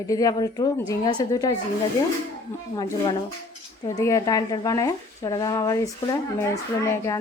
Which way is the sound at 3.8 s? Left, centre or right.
Centre.